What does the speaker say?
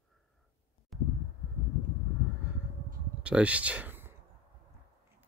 Cześć.